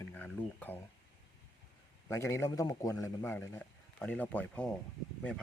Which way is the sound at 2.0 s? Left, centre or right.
Centre.